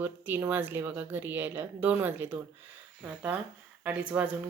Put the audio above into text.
3 वाजले बघा घरी यायला, 2 वाजले, 2. आता 2:30 वाजून.